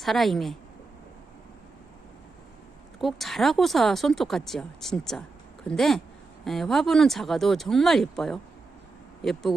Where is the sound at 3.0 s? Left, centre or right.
Centre.